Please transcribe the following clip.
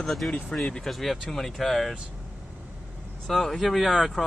The duty free because we have too many cars. So here we are across.